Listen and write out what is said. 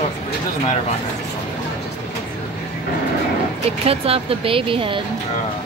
It doesn't matter if I'm It cuts off the baby head.